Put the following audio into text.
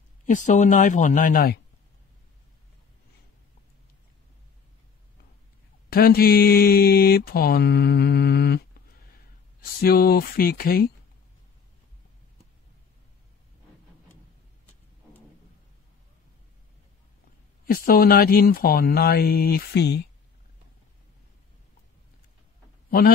It sold 9.99. 20.03K. It sold 19.93.